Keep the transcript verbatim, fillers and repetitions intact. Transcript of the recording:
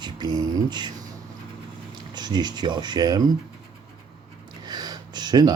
Pięć, trzydzieści osiem, trzynaście.